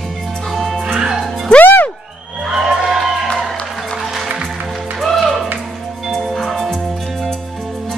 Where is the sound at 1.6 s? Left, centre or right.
Left.